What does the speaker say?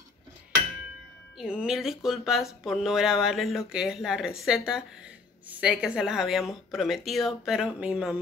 Y mil disculpas por no grabarles lo que es la receta. Sé que se las habíamos prometido, pero mi mamá